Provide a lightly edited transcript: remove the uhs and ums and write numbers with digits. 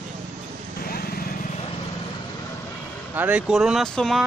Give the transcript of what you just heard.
আর এই করোনার সময়।